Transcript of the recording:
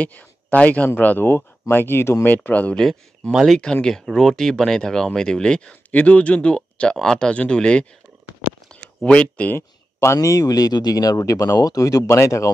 Tai khan pra tu maiki etu maid pra tu hoile malik khan ke roti banai thaka homoi te hoile etu juntu atta juntu hoile wet te pani hoile etu di kena roti banabo. To etu banai thaka.